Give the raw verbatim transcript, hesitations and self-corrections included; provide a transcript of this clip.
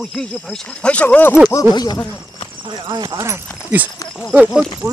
ये ये भाई साहब, भाई साहब, ओ, ओ, भाई आ रहा है, आ रहा है। इस।